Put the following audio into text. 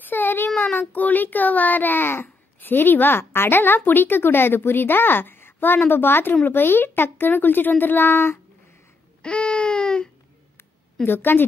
சரிம்மா, நான் குளிக்க வரேன். சரி வா, அடலாம் பிடிக்க கூடாது, புரியுதா? வா, நம்ம பாத்ரூம்ல போய் டக்குன்னு குளிச்சுட்டு வந்துடலாம். இங்க உட்காந்து.